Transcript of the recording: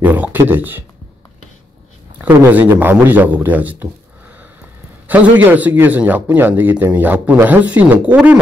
요렇게 되지. 그러면서 이제 마무리 작업을 해야지 또. 산술기하를 쓰기 위해서는 약분이 안 되기 때문에 약분을 할 수 있는 꼴을